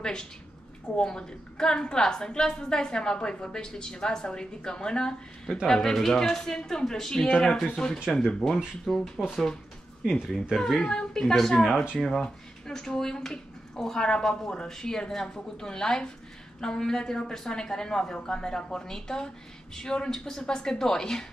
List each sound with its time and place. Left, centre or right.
0.0 s a woman's voice: centre
7.2 s speech: left
7.6 s a woman's voice: centre
8.4 s speech: centre
8.8 s a woman's voice: centre
10.8 s a woman's voice: centre